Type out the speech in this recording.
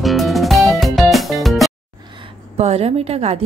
ପରମ ଇଟା ଗାଧି।